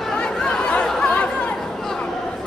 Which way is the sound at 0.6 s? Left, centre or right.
Left.